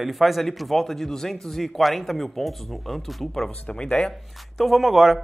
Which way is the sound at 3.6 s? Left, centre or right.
Left.